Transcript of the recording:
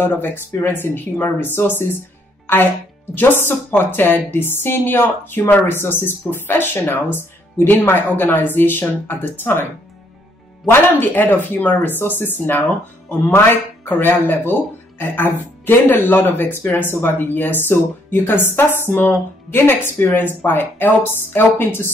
Lot of experience in human resources. I just supported the senior human resources professionals within my organization at the time. While I'm the head of human resources now, on my career level, I've gained a lot of experience over the years. So you can start small, gain experience by helping to